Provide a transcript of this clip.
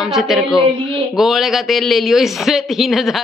से तेरे को गोले का तेल ले लियो इससे 3000।